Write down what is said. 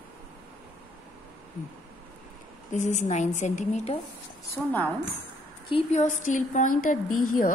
This is 9 centimeter. So now keep your steel point at B here.